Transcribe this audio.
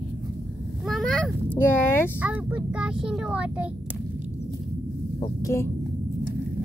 Mama? Yes? I will put gas in the water. Okay.